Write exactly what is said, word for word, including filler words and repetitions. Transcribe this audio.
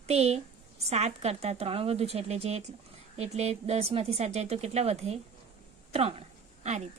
તે સાત કરતાં ત્રણ વધુ છે, એટલે જે એટલે દસમાંથી સાત જાય તો કેટલા વધે? ત્રણ. આ રીતે.